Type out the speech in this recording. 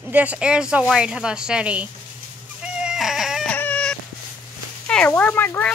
This is the way to the city. Hey, where'd my grandma?